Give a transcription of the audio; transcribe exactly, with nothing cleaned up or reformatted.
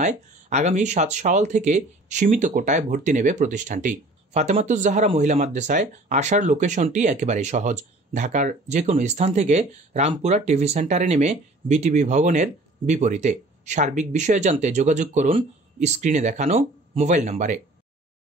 আগামী সাত শাওয়াল থেকে সীমিত কোটায় ভর্তি নেবে প্রতিষ্ঠানটি। ফাতেমাতুজ জাহরা মহিলা মাদ্রাসায় আসার লোকেশনটি একেবারে সহজ। ঢাকার যে কোনো স্থান থেকে রামপুরা টিভি সেন্টারে নেমে বিটিভি ভবনের বিপরীতে। সার্বিক বিষয়ে জানতে যোগাযোগ করুন স্ক্রিনে দেখানো মোবাইল নাম্বারে।